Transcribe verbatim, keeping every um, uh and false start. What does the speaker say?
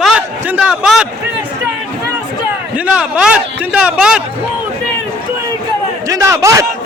জিন্দাবাদ, জিন্দাবাদ, জিন্দাবাদ, জিন্দাবাদ।